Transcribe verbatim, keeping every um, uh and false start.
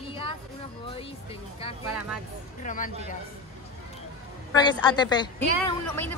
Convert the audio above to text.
Ligas, unos bodies de encaje para Max. Románticas. Creo que es A T P. Tienen un veinte.